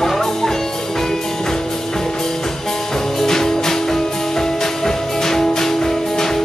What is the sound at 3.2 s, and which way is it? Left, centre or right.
Music, centre.